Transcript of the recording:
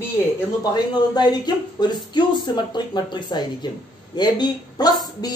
എന്ന് പറയുന്നത് എന്തായിരിക്കും? ഒരു skew symmetric matrix ആയിരിക്കും. AB plus BA.